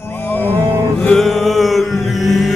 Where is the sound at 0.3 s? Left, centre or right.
Left.